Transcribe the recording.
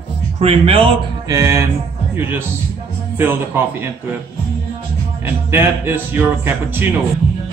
Cream milk, and you just fill the coffee into it. And that is your cappuccino.